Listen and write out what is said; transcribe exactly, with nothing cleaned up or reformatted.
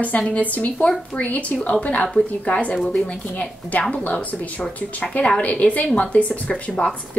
Sending this to me for free to open up with you guys. I will be linking it down below, so be sure to check it out. It is a monthly subscription box.